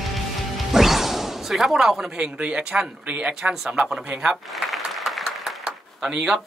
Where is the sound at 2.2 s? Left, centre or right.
Centre.